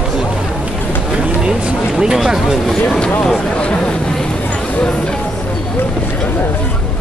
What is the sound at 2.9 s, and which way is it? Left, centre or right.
Speech, left.